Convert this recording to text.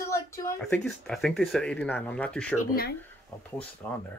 Like 200? I think they said 89. I'm not too sure, but 89? I'll post it on there.